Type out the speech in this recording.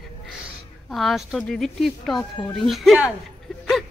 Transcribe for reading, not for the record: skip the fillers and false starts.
आज तो दीदी टिप टॉप हो रही है।